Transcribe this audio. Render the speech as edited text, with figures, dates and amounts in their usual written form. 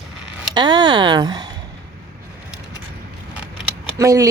Ah. May.